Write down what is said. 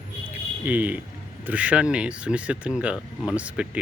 ఈ దృశ్యాన్ని సునిశితంగా మనసు పెట్టి.